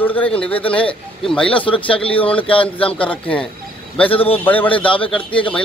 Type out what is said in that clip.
जोड़कर एक निवेदन है कि महिला सुरक्षा के लिए उन्होंने क्या इंतजाम कर रखे हैं। वैसे तो वो बड़े बड़े दावे करती है कि महिला।